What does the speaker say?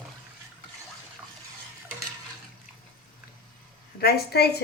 Rice થાય છે.